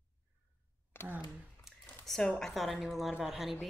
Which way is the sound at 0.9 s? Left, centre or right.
Left.